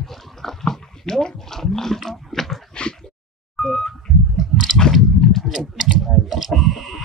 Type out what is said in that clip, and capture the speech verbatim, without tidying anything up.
No?